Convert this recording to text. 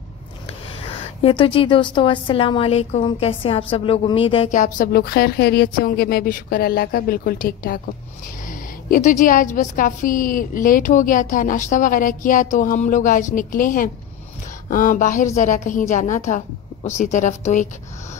ये तो जी दोस्तों अस्सलाम वालेकुम, कैसे हैं आप सब लोग? उम्मीद है कि आप सब लोग खैर खैरियत से होंगे। मैं भी शुक्र अल्लाह का बिल्कुल ठीक ठाक हूँ। ये तो जी आज बस काफ़ी लेट हो गया था, नाश्ता वगैरह किया तो हम लोग आज निकले हैं बाहर, ज़रा कहीं जाना था उसी तरफ। तो एक